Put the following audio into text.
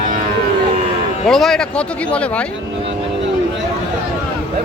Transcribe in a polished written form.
বড় ভাই, এটা কত কি বলে ভাই?